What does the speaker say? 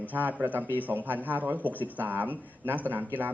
ชาติประจำปี 2563 ณ สนามกีฬา